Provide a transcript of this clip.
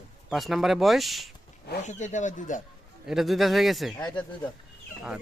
5 নম্বরে বয়স? বয়স হচ্ছে এটা আবার দুই দাঁত। এটা দুই দাঁত হয়ে গেছে? হ্যাঁ, এটা দুই দাঁত।